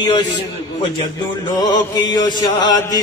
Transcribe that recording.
او جدوں لوک او شادی۔